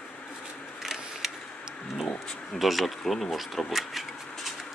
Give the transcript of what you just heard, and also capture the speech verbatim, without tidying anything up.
Ну, даже от кроны может работать.